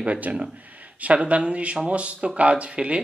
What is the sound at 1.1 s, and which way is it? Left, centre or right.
Speech, right.